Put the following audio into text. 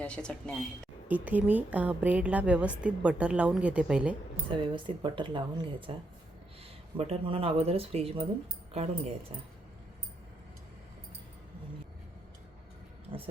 अशा चटण्या आहेत. इथे मी ब्रेडला व्यवस्थित बटर लावून घेते पहिले. असं व्यवस्थित बटर लावून घ्यायचा. बटर म्हणून अगोदरच फ्रीजमधून काढून घ्यायचा. असं.